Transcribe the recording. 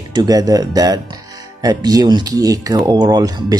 Together that ये उनकी एक ओवरऑल।